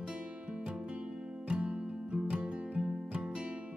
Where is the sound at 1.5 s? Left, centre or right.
Right.